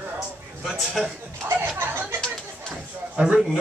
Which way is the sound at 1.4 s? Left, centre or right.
Right.